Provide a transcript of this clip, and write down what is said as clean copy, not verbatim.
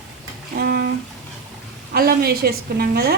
అల్లం వేసేసుకున్నాం కదా.